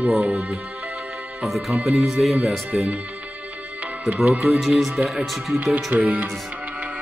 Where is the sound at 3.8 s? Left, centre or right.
Right.